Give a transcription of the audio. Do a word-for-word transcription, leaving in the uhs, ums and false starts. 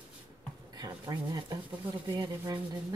Kind of bring that up a little bit around in